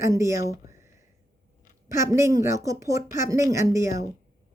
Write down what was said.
อันเดียว ภาพนิ่งเราก็โพสต์ภาพนิ่งอันเดียว